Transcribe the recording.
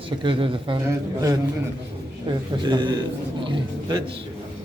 Teşekkür ediyoruz efendim. Evet. Evet başkanım. Evet.